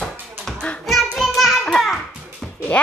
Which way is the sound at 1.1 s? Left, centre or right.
Centre.